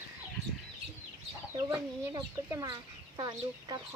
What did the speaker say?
แล้ววันนี้เราก็จะมาสอนดูกระเพาะ